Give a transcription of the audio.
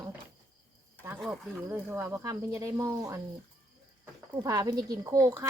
ตักรอบเดียวเลย เพราะว่าบ่คำเพิ่นจะได้หม้ออัน ผู้พาเพิ่นจะกินโคไข่